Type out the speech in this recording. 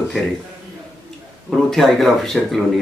उत्थै रेह्। और उत्थै अजकल ऑफिसर कॉलोनी।